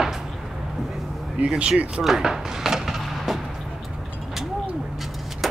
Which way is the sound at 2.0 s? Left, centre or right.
Centre.